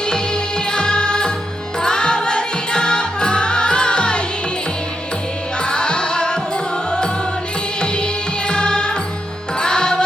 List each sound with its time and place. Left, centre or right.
0.7 s music: left
5.6 s music: left
7.8 s music: left